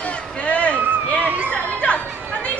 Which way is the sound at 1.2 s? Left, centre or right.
Right.